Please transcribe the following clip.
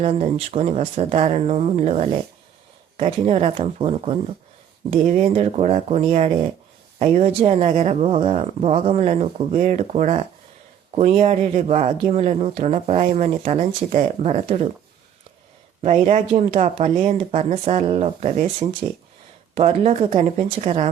ఉంచుకొని వస్త్రధారణను మునుల వలె కఠిన వ్రతం పూనుకొను. దేవేంద్రుడు కూడా కొనియాడే అయోధ్య నగర భోగములను, కుబేరుడు కూడా కొనియాడే భాగ్యములను తృణప్రాయమని తలంచి భరతుడు వైరాగ్యంతో ఆ పల్లెయందు పర్ణశాలలో ప్రవేశించి పరులకు కనిపించక.